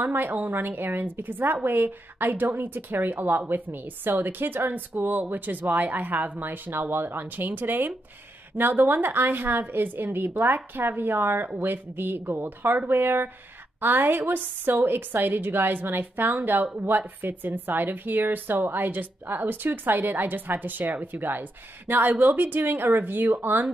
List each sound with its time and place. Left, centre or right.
0.0 s a woman's voice: right